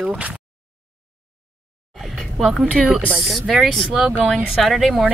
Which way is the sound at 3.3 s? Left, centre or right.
Centre.